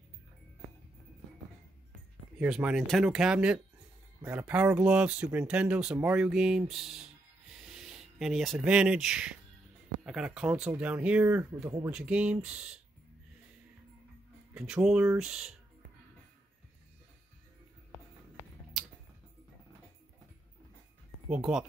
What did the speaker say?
Here's my Nintendo cabinet. I got a Power Glove, Super Nintendo, some Mario games, NES Advantage. I got a console down here with a whole bunch of games, controllers. We'll go up.